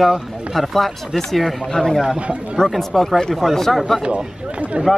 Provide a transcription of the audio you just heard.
Had a flat this year, having a broken spoke right before the start, but we brought